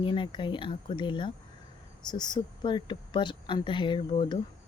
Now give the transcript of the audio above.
ತೆಂಗಿನಕಾಯಿ ಹಾಕೋದಿಲ್ಲ. So super ಟುಪ್ಪರ್ ಅಂತ ಹೇಳ್ಬೋದು.